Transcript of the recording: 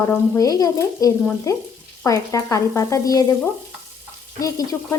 গরম হয়ে গেলে এর মধ্যে কয়েকটা কারি পাতা দিয়ে দেব। দিয়ে কিছুক্ষণ।